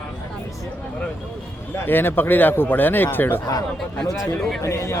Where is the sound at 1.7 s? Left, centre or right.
Left.